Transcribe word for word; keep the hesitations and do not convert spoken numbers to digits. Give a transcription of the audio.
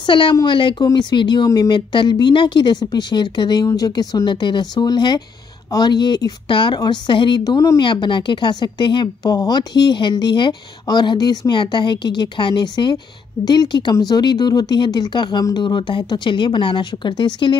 अस्सलामुअलैकुम। इस वीडियो में मैं तलबीना की रेसिपी शेयर कर रही हूँ जो कि सुन्नत रसूल है और ये इफ़्तार और सहरी दोनों में आप बना के खा सकते हैं। बहुत ही हेल्दी है और हदीस में आता है कि ये खाने से दिल की कमज़ोरी दूर होती है, दिल का गम दूर होता है। तो चलिए बनाना शुरू करते हैं। इसके लिए।